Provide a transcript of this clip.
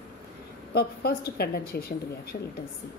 But first condensation reaction, let us see.